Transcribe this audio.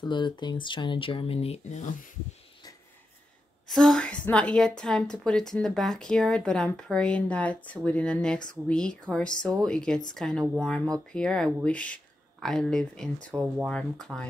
The little things trying to germinate now. So it's not yet time to put it in the backyard, but I'm praying that within the next week or so, it gets kind of warm up here. I wish I live into a warm climate.